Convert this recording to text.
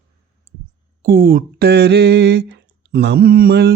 കൂട്ടരെ, നമ്മൾ.